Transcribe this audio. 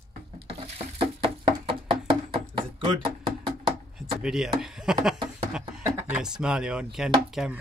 Is it good? It's a video. Yeah, smile, you're on candid camera.